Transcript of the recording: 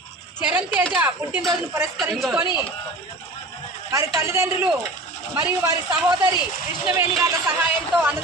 చరణ్ తేజ పుట్టినరోజును పురస్కరించుకొని వారి తల్లిదండ్రులు మరియు వారి సహోదరి కృష్ణవేణి గారి సహాయంతో.